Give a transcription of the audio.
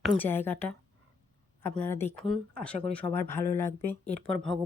জায়গাটা। আপনারা দেখুন, আশা করি সবার ভালো লাগবে। এরপর।